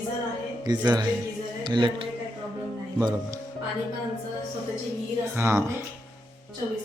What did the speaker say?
Geyser आहे. Geyser आहे. Geyser आहे, त्यामुळे काही प्रॉब्लेम नाही. पाणी पण आमचं स्वतःची विहीर असल्यामुळे 24.